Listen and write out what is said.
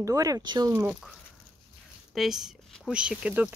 Помідорів челнок. Десь кущики до